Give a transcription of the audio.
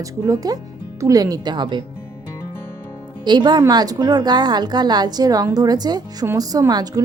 মাছগুলোকে তুলে নিতে হবে। এইবার মাছগুলোর গায়ে হালকা লালচে রং ধরেছে, সমস্ত মাছগুলো।